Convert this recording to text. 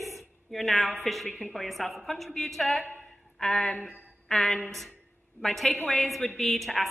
You're now officially can call yourself a contributor. And my takeaways would be to ask